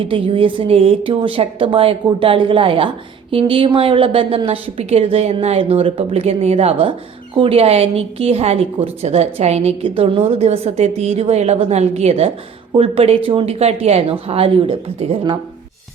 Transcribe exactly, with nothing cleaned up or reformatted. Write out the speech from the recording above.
U എസിന്റെ ഏറ്റവും ശക്തമായ കൂട്ടാളികളായ ഇന്ത്യയുമായുള്ള ബന്ധം നശിപ്പിക്കരുത് എന്നായിരുന്നു റിപ്പബ്ലിക്കൻ നേതാവ് കൂടിയായ നിക്കി ഹാലി കുറിച്ചത്. ചൈനയ്ക്ക് തൊണ്ണൂറ് ദിവസത്തെ തീരുവ ഇളവ് നൽകിയത് ഉൾപ്പെടെ ചൂണ്ടിക്കാട്ടിയായിരുന്നു ഹാലിയുടെ പ്രതികരണം.